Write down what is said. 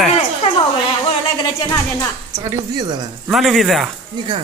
才抱过来，我说来给他检查检查。咋流鼻子了？哪流鼻子啊？你看。